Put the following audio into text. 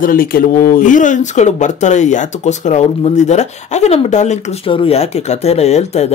ಅದರಲ್ಲಿ ಕೆಲವು ಹೀರೋಯಿನ್ಸ್ಗಳು ಬರ್ತಾರೆ, ಯಾತಕ್ಕೋಸ್ಕರ ಅವ್ರು ಬಂದಿದ್ದಾರೆ, ಹಾಗೆ ನಮ್ಮ ಡಾರ್ಲಿಂಗ್ ಕೃಷ್ಣ ಅವರು ಯಾಕೆ ಕಥೆ ಎಲ್ಲ ಹೇಳ್ತಾ ಇದ್ದಾರೆ.